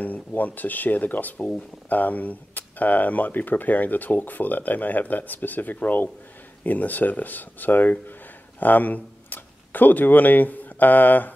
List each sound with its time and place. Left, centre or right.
0.0 s speech: left